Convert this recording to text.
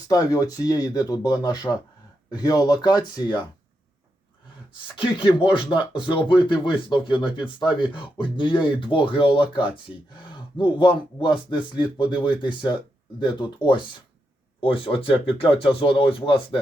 Підставі оцієї, де тут була наша геолокація, скільки можна зробити висновків на підставі однієї-двох геолокацій? Ну, вам, власне, слід подивитися, де тут ось оця петля, оця зона, ось, власне.